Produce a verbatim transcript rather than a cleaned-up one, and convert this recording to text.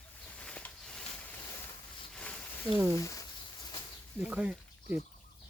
เออ เดี๋ยวค่อยเก็บ